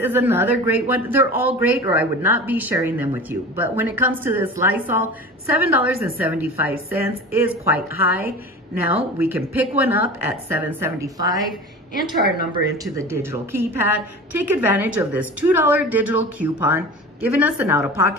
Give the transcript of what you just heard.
Is another great one. They're all great, or I would not be sharing them with you. But when it comes to this Lysol, $7.75 is quite high. Now we can pick one up at $7.75, enter our number into the digital keypad, take advantage of this $2 digital coupon, giving us an out-of-pocket